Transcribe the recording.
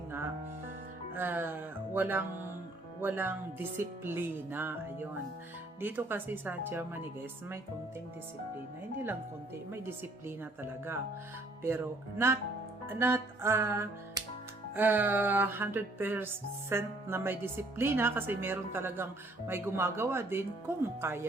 Nga walang disiplina, ayun. Dito kasi sa Germany, guys, may konting disiplina. Hindi lang konti, may disiplina talaga. Pero not 100% na may disiplina kasi meron talagang may gumagawa din kung kaya.